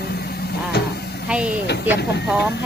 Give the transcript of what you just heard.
ให้เตรียมความพร้อม